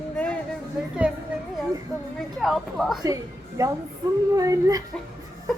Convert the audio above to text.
Elimde kendimi yaktım Müge abla. Şey, yansın mı eller?